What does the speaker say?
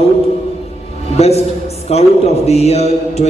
Best Scout of the Year.